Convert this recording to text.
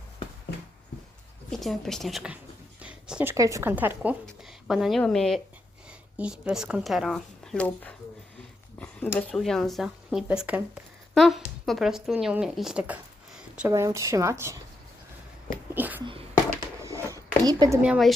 Idziemy po Śnieżkę. Śnieżka już w kantarku, bo ona nie umie iść bez kantara lub bez uwiąza i bez No, po prostu nie umie iść tak. Trzeba ją trzymać. I będę miała jeszcze.